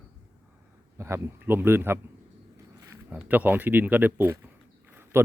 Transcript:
นะครับร่มรื่นครับ เจ้าของที่ดินก็ได้ปลูก ต้น